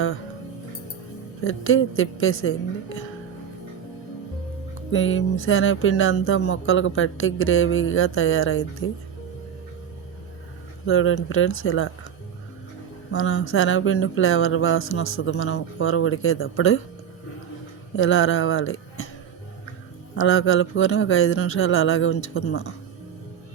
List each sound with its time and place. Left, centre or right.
1.5 s speech: left
4.9 s speech: left
10.8 s speech: left
13.1 s speech: left
17.9 s a sound: left
20.1 s speech: left